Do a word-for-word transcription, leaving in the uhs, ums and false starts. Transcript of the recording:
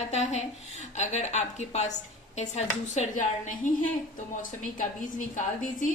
आता है। अगर आपके पास ऐसा जूसर जार नहीं है तो मौसमी का बीज निकाल दीजिए।